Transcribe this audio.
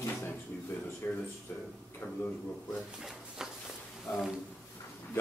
Few things, new business here. Let's cover those real quick.